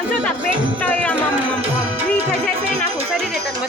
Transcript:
જો તા પેટ તો આમ આમ આમ ફ્રી થઈ જાય છે ને આખું શરીરે તને.